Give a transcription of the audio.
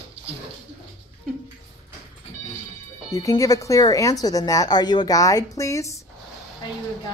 You can give a clearer answer than that. Are you a guide, please? Are you a guide?